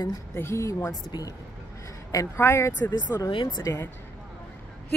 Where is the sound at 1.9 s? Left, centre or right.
Left.